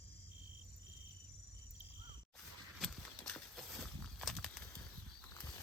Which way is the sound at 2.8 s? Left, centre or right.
Centre.